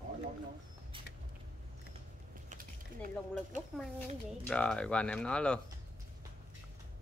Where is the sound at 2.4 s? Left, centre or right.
Right.